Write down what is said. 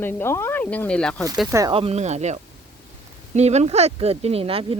น้อยๆ นึงนี่แหละ ข่อยไปใส่อ่อมเนื้อแล้ว นี่มันเคยเกิดอยู่นี่นะพี่